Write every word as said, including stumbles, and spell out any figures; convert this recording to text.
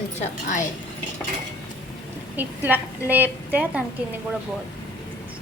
కొంచెం ఆయిల్. ఇట్లా లేపితే దాని కింద కూడా పోదు.